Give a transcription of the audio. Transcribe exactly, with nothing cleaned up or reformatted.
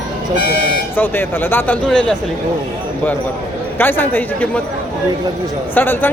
चौथ्या येताला दाताला जुळलेली असेल ही? हो. बर बर काय सांगता हिची किंमत? एक लाख वीस हजार. सडाला चांगली.